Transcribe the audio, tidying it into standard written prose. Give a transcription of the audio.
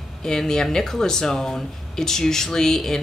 In the Amnicola zone, it's usually in